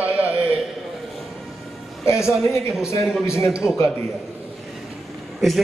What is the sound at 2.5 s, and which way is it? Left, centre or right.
A man's voice, left.